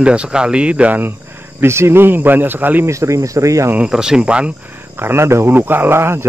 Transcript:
Indah sekali, dan di sini banyak sekali misteri-misteri yang tersimpan karena dahulu kala.